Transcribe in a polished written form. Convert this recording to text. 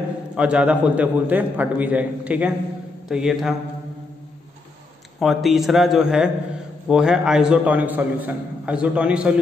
और ज़्यादा फूलते फूलते फट भी जाए, ठीक है। तो ये था। और तीसरा जो है वो है isotonic solution. Isotonic.